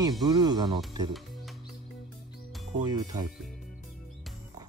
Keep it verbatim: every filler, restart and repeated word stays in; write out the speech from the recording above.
ブルーが乗ってる。こういうタイプ。